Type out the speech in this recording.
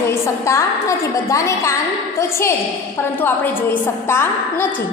જોઈ શકતા નથી. બધાને કાન તો છે જ, પરંતુ આપણે જોઈ શકતા નથી.